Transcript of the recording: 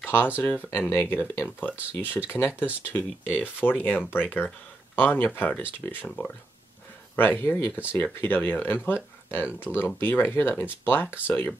Positive and negative inputs. You should connect this to a 40 amp breaker on your power distribution board. Right here you can see your PWM input, and the little B right here, that means black, so your